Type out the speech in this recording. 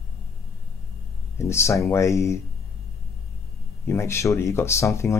In the same way, you make sure that you've got something on.